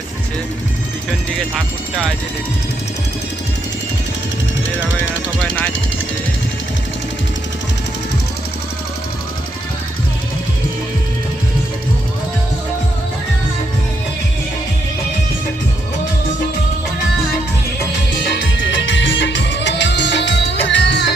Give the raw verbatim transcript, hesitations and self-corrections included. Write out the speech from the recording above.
হচ্ছে পিছন দিকে ঠাকুরটা আছে দেখছি। এই দেখো, এখানে সবাই নাচছে।